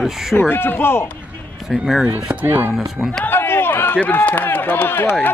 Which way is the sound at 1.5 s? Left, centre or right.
Centre.